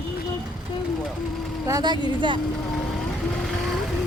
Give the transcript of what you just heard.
Radha Girija.